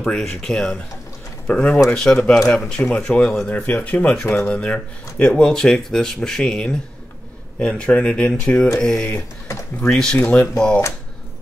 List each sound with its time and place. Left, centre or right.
0.0 s speech: centre
3.4 s speech: left